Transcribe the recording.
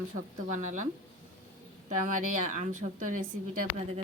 শক্ত বানালাম। তো আমার এই আমসত্ত্ব রেসিপিটা আপনাদের।